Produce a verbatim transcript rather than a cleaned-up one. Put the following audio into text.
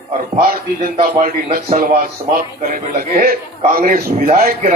और भारतीय जनता पार्टी नक्सलवाद समाप्त करे में लगे हैं। कांग्रेस विधायक के।